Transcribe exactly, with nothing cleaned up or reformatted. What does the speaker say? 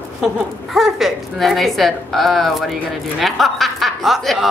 Perfect. And then they said, oh, what are you gonna do now? Uh-oh.